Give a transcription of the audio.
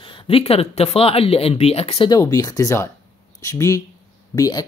ذكر التفاعل لأن بي اكسده وبي اختزال. إيش بي؟ بي.